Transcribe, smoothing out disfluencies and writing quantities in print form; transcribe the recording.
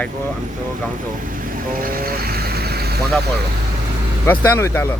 बायको आमचो गांवचो तो पोंदा पडलो. रस्त्यान वयतालो.